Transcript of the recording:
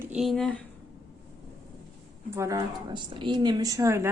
İğne var arkadaşlar. İğnemi şöyle.